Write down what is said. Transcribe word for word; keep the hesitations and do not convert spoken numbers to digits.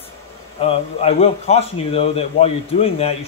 Uh, I will caution you though that while you're doing that, you